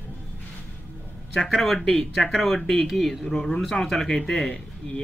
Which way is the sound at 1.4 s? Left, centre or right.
Centre.